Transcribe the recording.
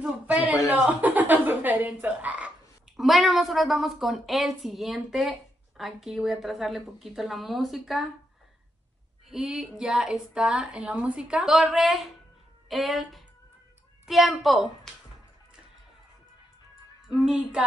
Supérenlo. Supérenlo. Bueno, hermosuras, vamos con el siguiente. Aquí voy a trazarle poquito la música. Y ya está en la música. Corre el tiempo. Mi